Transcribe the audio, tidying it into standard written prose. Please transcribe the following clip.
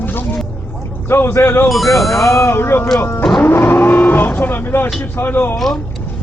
저 보세요, 저 보세요. 야, 올렸고요. 아, 엄청납니다. 14점.